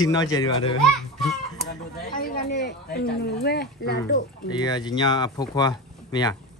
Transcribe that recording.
နီၢ်ကဲဒံးဘၣ်ဒီး ယညါအဖိခွါ မ့ၢ်ဧါ.